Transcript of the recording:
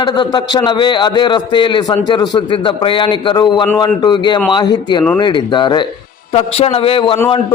ನಡೆದ ತಕ್ಷಣವೇ ಅದೇ ರಸ್ತೆಯಲ್ಲಿ ಸಂಚರಿಸುತ್ತಿದ್ದ ಪ್ರಯಾಣಿಕರು 112ಗೆ ಮಾಹಿತಿಯನ್ನು ನೀಡಿದ್ದಾರೆ. ತಕ್ಷಣವೇ 112.